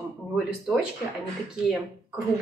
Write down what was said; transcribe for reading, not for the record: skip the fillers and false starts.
У него листочки, они такие круглые.